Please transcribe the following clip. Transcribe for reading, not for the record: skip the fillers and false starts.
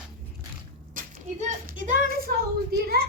ഇതാണ് സൗദിയുടെ.